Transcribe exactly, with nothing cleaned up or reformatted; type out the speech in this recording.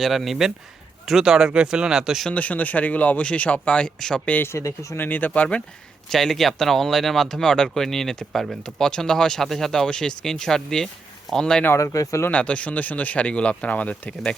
যারা নেবেন দ্রুত অর্ডার করে ফেলুন। এত সুন্দর সুন্দর শাড়িগুলো অবশ্যই শপে শপে এসে দেখে শুনে নিতে পারবেন। চাইলে কি আপনারা অনলাইনের মাধ্যমে অর্ডার করে নিয়ে নিতে পারবেন। তো পছন্দ হওয়ার সাথে সাথে অবশ্যই স্ক্রিনশট দিয়ে অনলাইনে অর্ডার করে ফেলুন এত সুন্দর সুন্দর শাড়িগুলো আপনারা আমাদের থেকে। দেখেন।